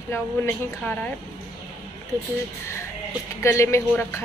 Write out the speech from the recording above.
खिलाओ, वो नहीं खा रहा है क्योंकि उसके गले में हो रखा।